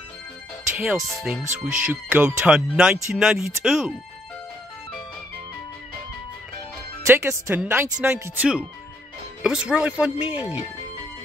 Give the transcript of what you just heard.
Tails thinks we should go to 1992. Take us to 1992. It was really fun meeting you.